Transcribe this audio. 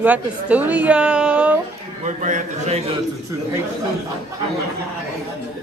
You at the studio. We probably have to change it to H2.